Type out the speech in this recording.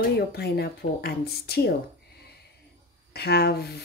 Your pineapple and still have